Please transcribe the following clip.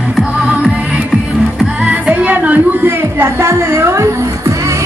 Ella nos luce la tarde de hoy.